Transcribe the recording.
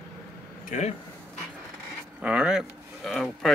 Okay. All right. I'll probably